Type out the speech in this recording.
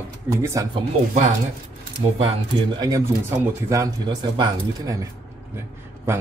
Những cái sản phẩm màu vàng ấy, màu vàng thì anh em dùng sau một thời gian thì nó sẽ vàng như thế này này. Đấy, vàng.